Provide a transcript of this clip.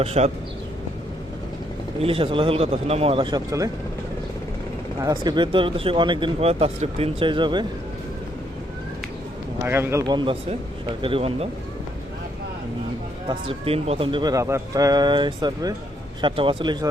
7 ইলিশা চলাচল করতেছে না, মহারাজ 7 চলে। আর আজকে বৃহত্তর দেশে অনেকদিন পর তাসরিফ 3 চাই যাবে। আগামীকাল বন্ধ আছে, সরকারি বন্ধ। তাসরিফ 3 প্রথম ট্রিপে রাত 8টায় ছাড়বে, 7:45।